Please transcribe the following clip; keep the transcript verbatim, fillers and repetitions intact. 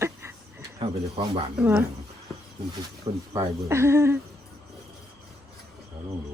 ถ้าเป็นเจ้าของบ้าน ว่า เป็นผู้เป็นป้ายเบอร์ เราลองดู